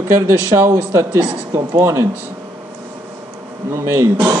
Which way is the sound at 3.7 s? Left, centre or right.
Right.